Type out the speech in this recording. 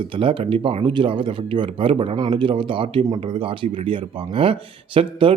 கண்டிப்பாக அனுஜ் ராவத் எஃபெக்டிவாக இருப்பார். பட் ஆனால் அனுஜ் ராவத் ஆர்டிஎம் பண்ணுறதுக்கு ஆர்சிபி ரெடியாக இருப்பாங்க. Set third.